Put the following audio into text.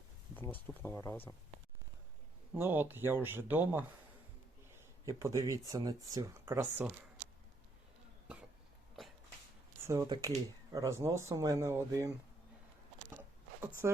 До наступного разу. Ну от, я вже вдома. І подивіться на цю красу. Це отакий разнос у мене один. Оце.